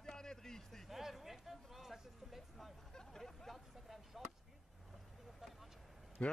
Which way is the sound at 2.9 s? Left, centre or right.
Centre.